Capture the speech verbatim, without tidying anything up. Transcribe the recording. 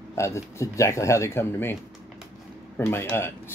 Uh, that's exactly how they come to me from my uh,